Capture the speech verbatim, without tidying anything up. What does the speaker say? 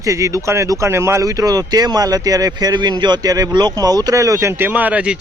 છે જે દુકાને દુકાને માલ ઉતરો તો તે માલ અત્યારે ફેરવીને જો અત્યારે બ્લોકમાં ઉતરેલો છે અને તેમાં હરાજી.